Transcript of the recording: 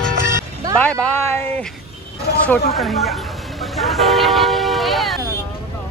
Bye bye Chhotu Kanhaiya.